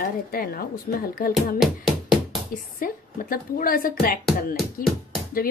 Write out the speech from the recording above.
रहता है ना, उसमें हल्का हल्का हमें इससे मतलब थोड़ा सा क्रैक करना है कि जब ये।